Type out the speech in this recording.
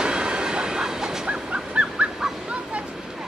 Don't touch the